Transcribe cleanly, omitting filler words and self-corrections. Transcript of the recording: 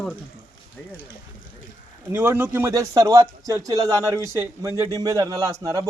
निवडणुकीमध्ये सर्वात चर्चेला जाणारा विषय म्हणजे डिंभे धरणाला असणारा.